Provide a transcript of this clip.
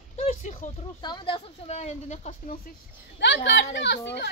داشتی خود رو. تمام دستم شما برای هندونه قاش کنم سیش. نه کار.